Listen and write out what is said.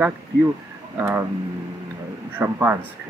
Пил шампанское.